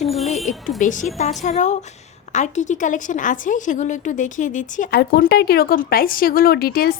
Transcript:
একটু বেশি। তাছাড়াও আর কি কি কালেকশন আছে সেগুলো একটু দেখিয়ে দিচ্ছি, আর কোনটার কীরকম প্রাইস সেগুলো ডিটেলস।